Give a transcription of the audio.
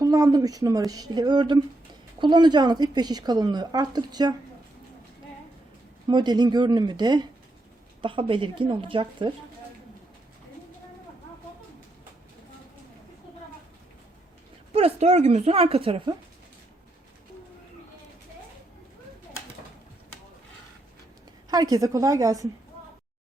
Kullandım. 3 numara şiş ile ördüm. Kullanacağınız ip ve şiş kalınlığı arttıkça modelin görünümü de daha belirgin olacaktır. Burası da örgümüzün arka tarafı. Herkese kolay gelsin.